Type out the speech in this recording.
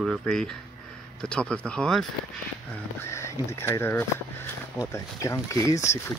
Will be the top of the hive, indicator of what that gunk is. If we